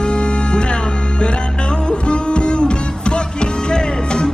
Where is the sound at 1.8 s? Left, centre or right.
Left.